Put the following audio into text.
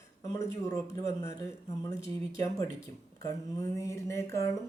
നമ്മൾ യൂറോപ്പിൽ വന്നാൽ നമ്മൾ ജീവിക്കാൻ പഠിക്കും. കണ്ണുനീരിനേക്കാളും.